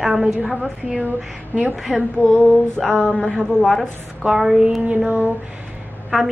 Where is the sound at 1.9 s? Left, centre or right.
Centre.